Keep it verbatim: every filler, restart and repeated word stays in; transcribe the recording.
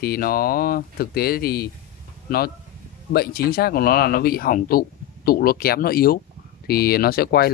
Thì nó thực tế thì nó bệnh chính xác của nó là nó bị hỏng tụ, tụ nó kém, nó yếu thì nó sẽ quay.